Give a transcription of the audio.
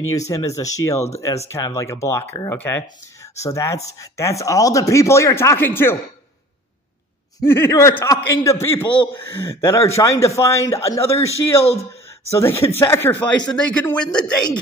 Use him as a shield, as kind of like a blocker, okay? So that's all the people you're talking to. You are talking to people that are trying to find another shield so they can sacrifice and they can win the dang